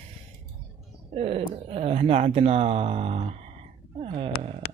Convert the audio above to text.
هنا عندنا.